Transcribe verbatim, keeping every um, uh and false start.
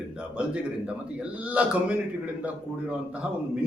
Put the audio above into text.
ಬಲ್ಜಿಗರಿಂದ ಮತ್ತು ಎಲ್ಲ ಕಮ್ಯುನಿಟಿಗಳಿಂದ ಕೂಡಿರುವಂತಹ ಒಂದು.